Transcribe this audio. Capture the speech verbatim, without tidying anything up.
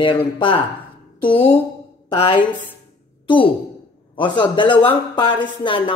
Meron pa. two times two. O so, dalawang pares na ng